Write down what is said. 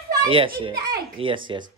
Yes.